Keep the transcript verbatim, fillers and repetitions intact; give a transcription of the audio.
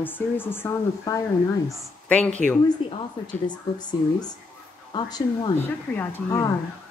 Series A Song of Fire and Ice. Thank you. Who is the author to this book series? Option one. Shukriya to you. R.